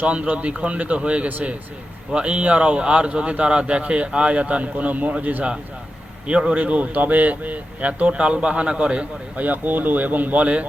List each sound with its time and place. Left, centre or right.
0.0 s speech: right